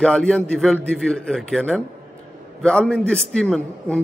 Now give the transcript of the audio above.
Gallien, die Welt, die wir erkennen, ועלמין דסתימין. Und